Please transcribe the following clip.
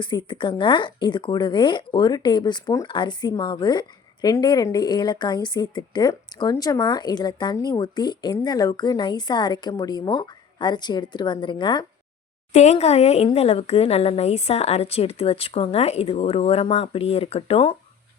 சேர்த்துக்கோங்க. இது கூடவே 1 டேபிள் ஸ்பூன் அரிசி மாவு, ரெண்டே ரெண்டு ஏலக்காயும் சேர்த்துட்டு கொஞ்சமாக இதில் தண்ணி ஊற்றி எந்த அளவுக்கு நைஸாக அரைக்க முடியுமோ அரைச்சி எடுத்துகிட்டு வந்துடுங்க. தேங்காயை இந்த அளவுக்கு நல்லா நைஸாக அரைச்சி எடுத்து வச்சுக்கோங்க. இது ஒரு ஓரமாக அப்படியே இருக்கட்டும்.